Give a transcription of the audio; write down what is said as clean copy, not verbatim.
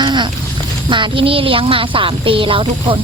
าก หมาที่นี่เลี้ยงมา3 ปีแล้วทุกคน